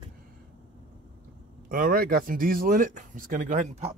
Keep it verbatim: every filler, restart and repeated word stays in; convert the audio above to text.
All right, got some diesel in it. I'm just gonna go ahead and pop.